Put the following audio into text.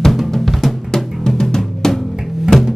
(no speech)